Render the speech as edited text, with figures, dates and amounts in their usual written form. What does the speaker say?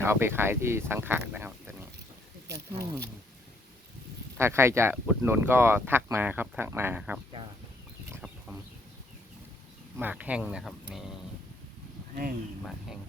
เอาไปขายที่สังขะนะครับตอนนี้ ถ้าใครจะอุดหนุนก็ทักมาครับ ทักมาครับ จ้า ครับผมหมากแห้งนะครับ นี่ แห้ง หมากแห้ง